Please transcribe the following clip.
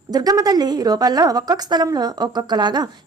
దుర్గమ్మ తల్లి రూపాల్లో ఒక్కొక్క స్థలంలో ఒక్కొక్కలాగా.